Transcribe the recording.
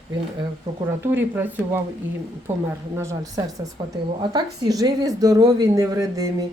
Він в прокуратурі працював і помер, на жаль, серце схватило. А так всі живі, здорові, невредимі.